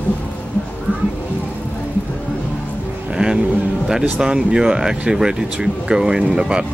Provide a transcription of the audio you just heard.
And when that is done, you're actually ready to go in about